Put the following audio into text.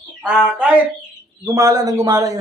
Kahit gumala ng gumala yung